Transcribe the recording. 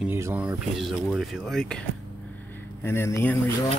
You can use longer pieces of wood if you like. And then the end result.